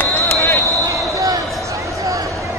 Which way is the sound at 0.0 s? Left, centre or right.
Left.